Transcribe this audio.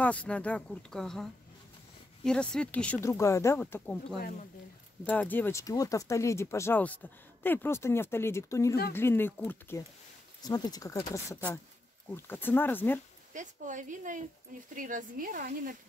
Классная, да, куртка, ага. И расцветки еще другая, да, вот в таком плане. Другая модель. Да, девочки, вот автоледи, пожалуйста. Да и просто не автоледи, кто не любит длинные куртки. Смотрите, какая красота куртка. Цена, размер? 5,5, у них три размера, они на